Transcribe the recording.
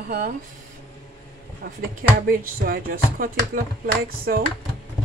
Half of the cabbage, so I just cut it up like so.